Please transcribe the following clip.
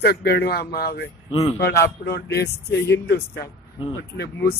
ગણવામાં આવે, પણ આપણો દેશ છે હિન્દુસ્તાન, એટલે.